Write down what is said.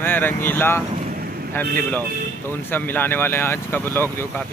है रंगीला family blog, तो उनसे हम मिलाने वाले हैं आज का ब्लॉग जो काफ़ी।